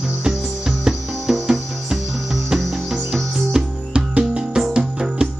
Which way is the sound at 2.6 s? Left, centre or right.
Centre.